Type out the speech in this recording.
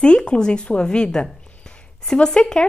Ciclos em sua vida. Se você quer